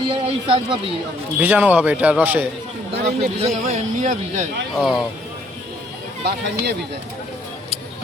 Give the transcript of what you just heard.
এই চার পাবি। ভিজানো হবে এটা রসে। নিয়ে ভিজায়। ও। বাসা নিয়ে ভিজায়।